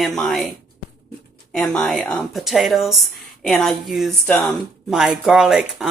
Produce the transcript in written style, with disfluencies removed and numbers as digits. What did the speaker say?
And my potatoes, and I used my garlic.